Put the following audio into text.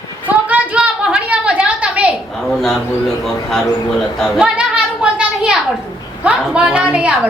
છોકરો જો આ મોહણીયામાં જાઓ તમે. આવું ના બોલો, કોક સારું બોલે તમે. મને હારું બોલતા નહીં આવડતું. હા, મને નહીં આવડતું.